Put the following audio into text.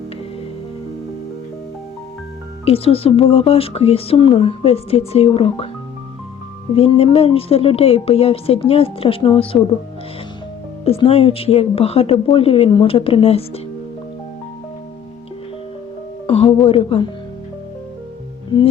Ісусу було важко і сумно вести цей урок. Він не менш за людей боявся дня страшного суду, знаючи, як багато болю він може принести. Говорю вам, не